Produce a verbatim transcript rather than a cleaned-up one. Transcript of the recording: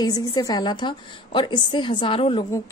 तेजी से फैला था और इससे हजारों लोगों।